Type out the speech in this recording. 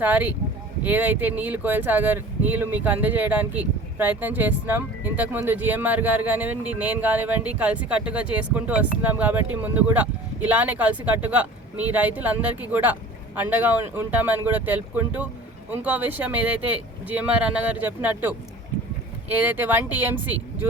సారి ఏవైతే నీళ్ళు కోయిల్ సాగర్ నీళ్లు మీకు అందజేయడానికి ప్రయత్నం చేస్తున్నాం. ఇంతకుముందు జిఎంఆర్ గారు కానివ్వండి, నేను కానివ్వండి, కలిసి కట్టుగా చేసుకుంటూ వస్తున్నాం. కాబట్టి ముందు కూడా ఇలానే కలిసి కట్టుగా మీ రైతులందరికీ కూడా అండగా ఉంటామని కూడా తెలుపుకుంటూ, ఇంకో విషయం ఏదైతే జిఎంఆర్ అన్నగారు చెప్పినట్టు ఏదైతే 1 TMC.